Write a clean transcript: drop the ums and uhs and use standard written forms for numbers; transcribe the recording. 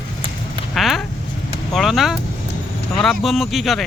হ্যাঁ, পড়ো না? তোমার আব্বু আম্মু কি করে?